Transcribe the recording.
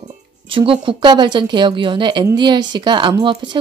중국 국가발전개혁위원회 NDRC가 암호화폐